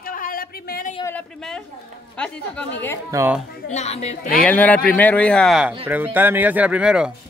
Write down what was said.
Que bajar la primera, yo la primera. Así hizo con Miguel. No. No, hombre, usted. Miguel no era el primero, hija. Preguntarle a Miguel si era el primero.